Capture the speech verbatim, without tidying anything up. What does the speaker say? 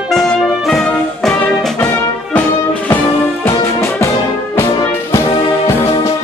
(no speech)